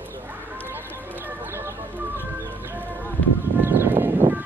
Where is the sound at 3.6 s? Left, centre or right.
Right.